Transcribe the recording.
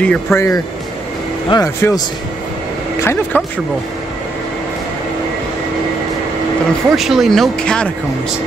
Do your prayer. I don't know, it feels kind of comfortable. But unfortunately, no catacombs.